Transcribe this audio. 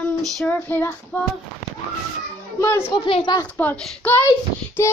Sure, play basketball. Come on, let's go play basketball. Guys, the